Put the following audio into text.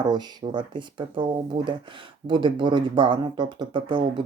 Нарощуватись ППО буде боротьба, ну тобто ППО буде.